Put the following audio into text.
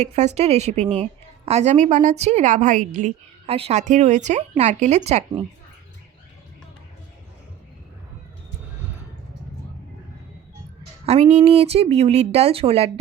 ব্রেকফাস্টের রেসিপি নিয়ে। আজ আমি বানাচ্ছি রাভা ইডলি, আর সাথে রয়েছে নারকেলের চাটনি। আমি নিয়ে নিয়েছি বিউলির ডাল, ছোলার।